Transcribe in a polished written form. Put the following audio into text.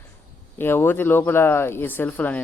ఇక పోతే లోపల ఈ సెల్ఫ్లు.